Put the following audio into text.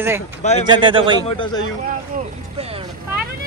इज्जत दे दो कोई। मोटा सही हूँ।